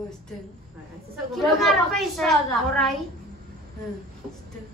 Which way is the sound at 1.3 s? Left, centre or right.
Centre.